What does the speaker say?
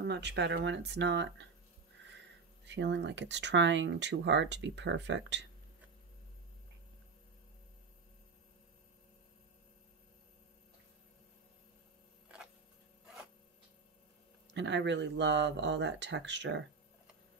Much better when it's not feeling like it's trying too hard to be perfect. And I really love all that texture.